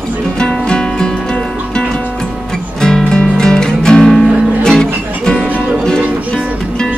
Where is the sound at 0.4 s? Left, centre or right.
Centre.